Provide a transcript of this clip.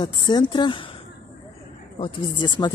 Центра. Вот везде, смотрите.